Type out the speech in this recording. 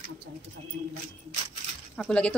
आप चाहे तो सारे दोनों मिला सकते हैं। आपको लगे तो।